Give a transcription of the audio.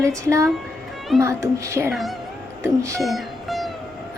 বলেছিলাম, মা তুমি সেরা, তুমি সেরা।